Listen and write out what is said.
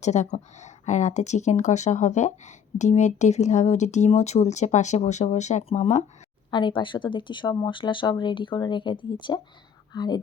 দেখো, আর রাতে চিকেন কষা হবে, ডিমের ডেভিল হবে, ওই যে ডিমও ছুলছে পাশে বসে বসে এক মামা। আর এই পাশে তো দেখছি সব মশলা সব রেডি করে রেখে দিয়েছে। আর।